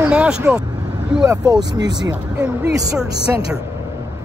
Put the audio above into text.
International UFOs Museum and Research Center.